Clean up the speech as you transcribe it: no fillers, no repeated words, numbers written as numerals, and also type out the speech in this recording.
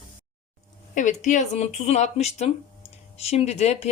Evet, piyazımın tuzunu atmıştım. Şimdi de